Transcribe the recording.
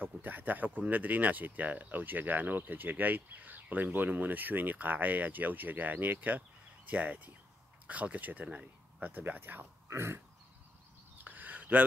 حکوم تا حتا حکوم نەدری ناچێت ئەو جێگانەوە کە جێگای بڵێن بۆ نمونە شوێنی قاعەیە یا جێ ئەو جێگانەیە کە تایەتی خەڵکە چێتە ناوی بە تەبیعەتی حاڵ. دوای.